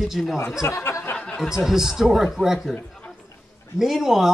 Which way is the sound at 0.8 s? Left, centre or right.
Left.